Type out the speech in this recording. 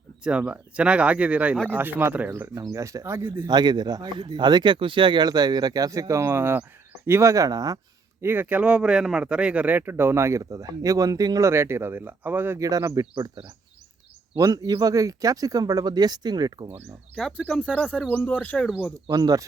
ಚೆನ್ನಾಗಿ ಆಗಿದ್ದೀರಾ ಇಲ್ಲ? ಅಷ್ಟು ಮಾತ್ರ ಹೇಳ್ರಿ ನಮ್ಗೆ ಅಷ್ಟೇ. ಆಗಿದ್ದೀವಿ. ಆಗಿದ್ದೀರಾ? ಆಗಿದ್ದೀವಿ. ಅದಕ್ಕೆ ಖುಷಿಯಾಗಿ ಹೇಳ್ತಾ ಇದ್ದೀರಾ ಕ್ಯಾಪ್ಸಿಕಮ್. ಇವಾಗ ಅಣ್ಣ, ಈಗ ಕೆಲವೊಬ್ರು ಏನು ಮಾಡ್ತಾರೆ, ಈಗ ರೇಟ್ ಡೌನ್ ಆಗಿರ್ತದೆ, ಈಗ ಒಂದು ತಿಂಗಳು ರೇಟ್ ಇರೋದಿಲ್ಲ, ಅವಾಗ ಗಿಡನ ಬಿಟ್ಬಿಡ್ತಾರೆ. ಇವಾಗ ಈ ಕ್ಯಾಪ್ಸಿಕಮ್ ಬೆಳೆಬೋದು ಎಷ್ಟು ತಿಂಗಳು ಇಟ್ಕೊಬೋದು ನಾವು? ಕ್ಯಾಪ್ಸಿಕಮ್ ಸರಾಸರಿ ಒಂದು ವರ್ಷ ಇಡ್ಬೋದು. ಒಂದು ವರ್ಷ.